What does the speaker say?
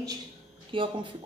Aqui, ó, como ficou.